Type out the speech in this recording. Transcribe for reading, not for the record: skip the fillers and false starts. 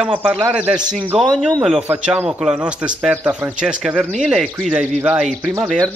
Andiamo a parlare del Syngonium, lo facciamo con la nostra esperta Francesca Vernile, qui dai Vivai Primaverde.